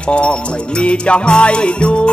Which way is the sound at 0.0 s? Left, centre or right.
Left.